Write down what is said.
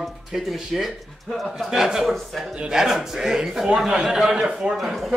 Taking a shit. That's insane. Fortnite, you got to get Fortnite.